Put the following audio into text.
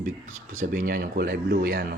Ibig sabihin niyan, yung kulay blue, yan. No?